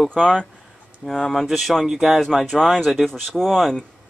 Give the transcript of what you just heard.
Car. I'm just showing you guys my drawings I do for school, and